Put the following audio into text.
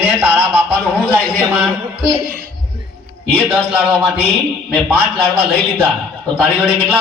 તારા બાપાનું શું જાય છે એમાં? ઠીક. એ 10 લાડવામાંથી મેં 5 લાડવા લઈ લીધા, તો તારી જોડે કેટલા?